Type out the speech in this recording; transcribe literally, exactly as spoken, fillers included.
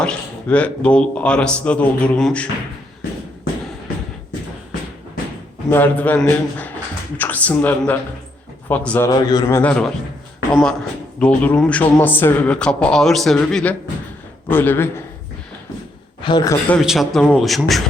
Ve dol, arası da doldurulmuş. Merdivenlerin uç kısımlarında ufak zarar görmeler var. Ama doldurulmuş olması sebebi, kapı ağır sebebiyle böyle bir her katta bir çatlama oluşmuş.